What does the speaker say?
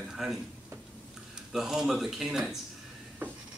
And honey, the home of the Kenites.